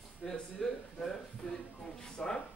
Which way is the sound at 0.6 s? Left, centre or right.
Centre.